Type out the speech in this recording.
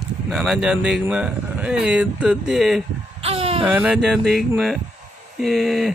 Nana cantik na. Itu dia. Nana cantik na. Ye.